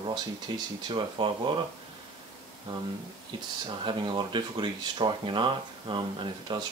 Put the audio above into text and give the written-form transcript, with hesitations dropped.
Rossi TC205 welder. It's having a lot of difficulty striking an arc, and if it does